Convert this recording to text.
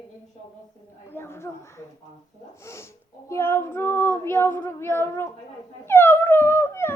Yavrum. Yavrum, yavrum, yavrum. Yavrum.